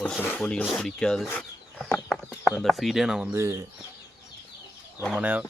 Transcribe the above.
ஒரு சில கோழிகள் குடிக்காது. இப்போ இந்த ஃபீடே நான் வந்து ரொம்ப நேரம்.